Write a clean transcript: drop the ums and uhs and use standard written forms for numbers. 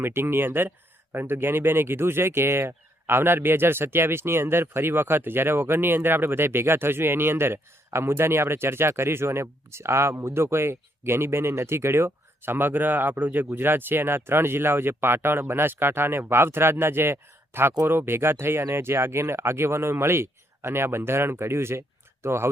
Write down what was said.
મિટિંગની અંદર. પરંતુ જ્ઞાનીબેને કીધું છે કે આવનાર 2027ની અંદર ફરી વખત જ્યારે વગરની અંદર આપણે બધા ભેગા થશું, એની અંદર આ મુદ્દાની આપણે ચર્ચા કરીશું. અને આ મુદ્દો કોઈ જ્ઞાનીબેને નથી ઘડ્યો. સમગ્ર આપણું જે ગુજરાત છે એના ત્રણ જિલ્લાઓ, જે પાટણ, બનાસકાંઠા અને વાવથરાદના જે ઠાકોરો ભેગા થઈ અને જે આગેવાનો મળી અને આ બંધારણ ઘડ્યું છે. તો.